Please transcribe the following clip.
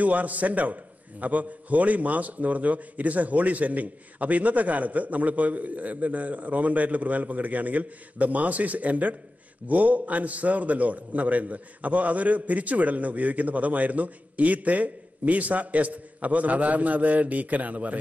You are sent out. അപ്പോൾ holy mass എന്ന് പറഞ്ഞാൽ it is a holy sending. അപ്പോൾ ഇന്നത്തെ കാലത്ത് നമ്മളിപ്പോൾ പിന്നെ റോമൻ റൈറ്റിൽ കുർബാനയിൽ പങ്കെടുക്കുകയാണെങ്കിൽ the mass is ended, go and serve the Lord എന്നാണ് പറയുന്നത്. അപ്പോൾ അതൊരു പിരിച്ചുവിടലിന് ഉപയോഗിക്കുന്ന പദമായിരുന്നു ഈത്തെ മീസ എസ്ത്. അപ്പോൾ സാധാരണ അത് ഡീക്കനാണ് പറയുന്നത്.